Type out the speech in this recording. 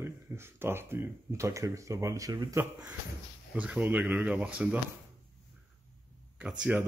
ეს ტახტი მუთაქებით და ბალიშებით და რა თქმა უნდა ეგრევე გამახსენდა. კაცი.